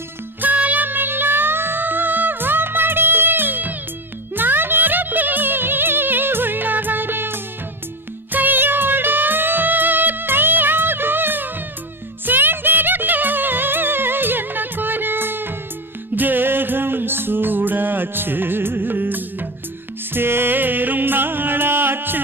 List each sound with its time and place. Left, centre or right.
0.4 s music: right